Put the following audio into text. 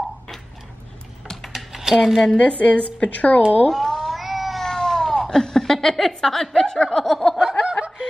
And then this is Patrol. It's on patrol.